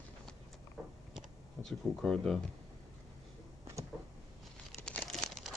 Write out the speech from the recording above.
That's a cool card, though.